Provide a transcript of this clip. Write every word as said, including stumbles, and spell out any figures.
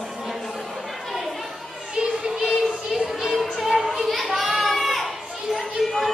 Všichni, všichni čerti k nám, všichni.